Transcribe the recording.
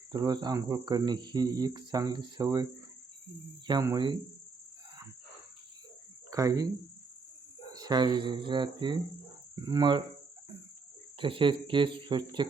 दररोज आंघोळ करणे ही एक चांगली सवय. यामुळे काही शरीरातील मळ तसेच केस स्वच्छ.